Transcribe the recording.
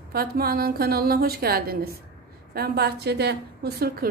Fatma Ana'nın kanalına hoş geldiniz. Ben bahçede mısır kırdım.